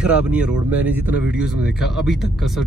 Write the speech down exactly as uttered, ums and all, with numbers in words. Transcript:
खराब नहीं है रोड, मैंने जितना वीडियोस में देखा अभी तक का।